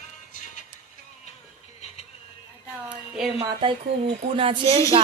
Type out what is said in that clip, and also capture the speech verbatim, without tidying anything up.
এর মাথায় খুব উকুন আছে।